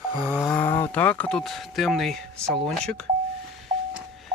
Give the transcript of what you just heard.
Так, тут темний салончик.